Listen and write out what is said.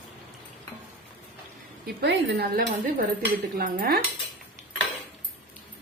இப்போ இது நல்லா வந்து வறுத்து விட்டுக்கலாங்க.